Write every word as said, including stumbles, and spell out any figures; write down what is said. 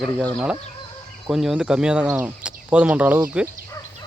கிடைக்காதனால கொஞ்சம் வந்து கம்மியாக தான் போதுமான அளவுக்கு.